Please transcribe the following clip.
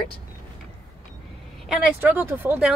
And I struggled to fold down